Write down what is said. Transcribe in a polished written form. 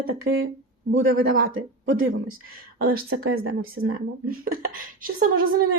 Таки буде видавати. Подивимось. Але ж це КСД, ми всі знаємо. Що все може змінити.